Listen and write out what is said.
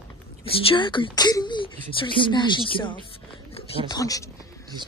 It's Jack, are you kidding me? Started smashing stuff. He punched.